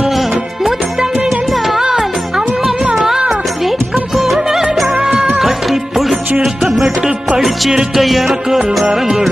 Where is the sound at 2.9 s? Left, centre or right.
Centre.